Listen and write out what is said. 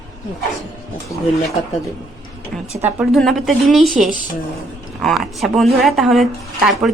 আচ্ছা, তারপর ধনিয়া পাতা দেবো। আচ্ছা, তারপর ধনিয়া পাতা দিলেই শেষ। ও আচ্ছা বন্ধুরা, তাহলে তারপর।